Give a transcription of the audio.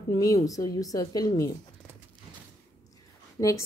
Mu. So you circle mu. Next.